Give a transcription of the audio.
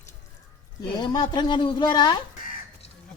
ఏమాత్రం కానీ వదిలేరా?